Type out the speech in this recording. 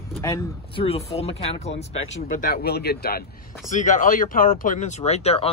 and through the full mechanical inspection, but that will get done. So you got all your power appointments right there on.